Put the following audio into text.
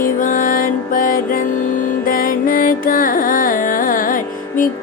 வான் பரந்தனகான்.